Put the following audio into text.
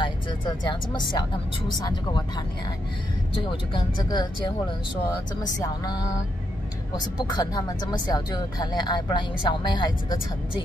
来自浙江，这么小，他们初三就跟我谈恋爱，最后我就跟这个监护人说，这么小呢，我是不肯他们这么小就谈恋爱，不然影响我妹孩子的成绩。